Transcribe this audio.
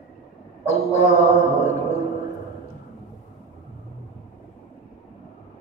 الله أكبر.